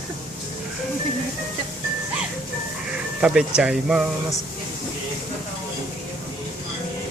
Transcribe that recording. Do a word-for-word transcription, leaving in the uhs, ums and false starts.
食べちゃいます。